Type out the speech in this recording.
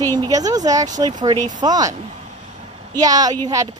Because it was actually pretty fun. Yeah, you had to